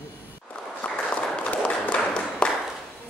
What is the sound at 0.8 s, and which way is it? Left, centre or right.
Applause, left.